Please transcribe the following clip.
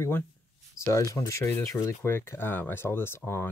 Everyone. So I just wanted to show you this really quick. I saw this on